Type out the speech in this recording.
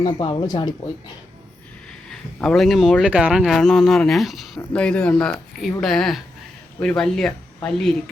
അപ്പോൾ അവൾ ചാടിപ്പോയി. അവളിങ്ങ് മുകളിൽ കയറാൻ കാരണമെന്ന് പറഞ്ഞാൽ ഇത് കണ്ട, ഇവിടെ ഒരു വലിയ പല്ലി.